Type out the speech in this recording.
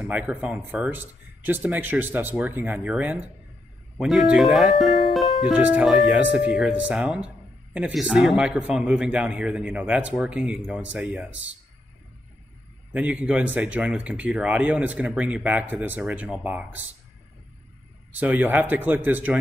Microphone first, just to make sure stuff's working on your end. When you do that, you'll just tell it yes if you hear the sound. And if you see your microphone moving down here, then you know that's working. You can go and say yes. Then you can go ahead and say join with computer audio, and it's going to bring you back to this original box. So you'll have to click this join